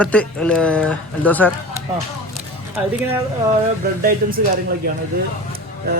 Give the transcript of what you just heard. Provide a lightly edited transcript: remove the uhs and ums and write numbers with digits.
അടുത്ത് എൽദോ സാർ. ഇതിങ്ങനെ bread items കാര്യങ്ങളൊക്കെയാണ് ഇത്.